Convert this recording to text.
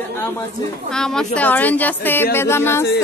আম আছে, অরেঞ্জ আছে, বেদানা আছে।